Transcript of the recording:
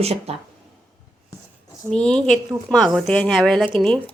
शकता. मी हे तूप मागवते आणि ह्या वेळेला की नाही.